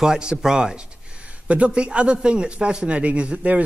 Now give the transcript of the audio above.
Quite surprised. But look, the other thing that's fascinating is that there is